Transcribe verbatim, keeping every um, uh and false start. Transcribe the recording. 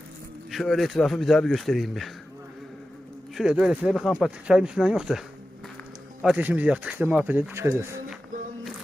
Şöyle etrafı bir daha bir göstereyim bir. Şuraya da öylesine bir kamp attık. Çayımız falan yok da. Ateşimizi yaktık işte, muhabbet edip çıkacağız.